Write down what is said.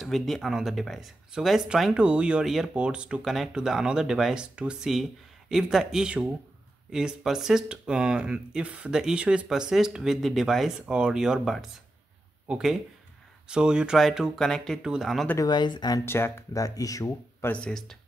With the another device. So guys, trying to your earpods to connect to the another device to see if the issue is persist, with the device or your buds. Okay, so you try to connect it to the another device and check the issue persist.